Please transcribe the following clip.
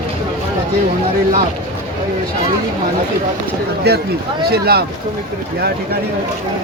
त्याचे होणारे लाभ, शारीरिक, मानसिक, आध्यात्मिक असे लाभ या ठिकाणी.